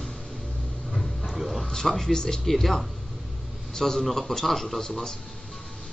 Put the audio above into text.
Ja. Ich frage mich, wie es echt geht, ja. Es war so eine Reportage oder sowas.